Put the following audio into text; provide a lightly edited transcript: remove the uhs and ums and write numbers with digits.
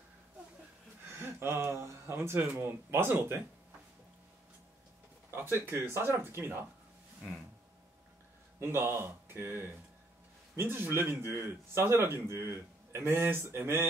아, 아무튼 뭐 맛은 어때? 앞에 그 싸제락 느낌이 나? 응. 뭔가 그 민트 줄렙인 듯 싸제락인 듯 애매.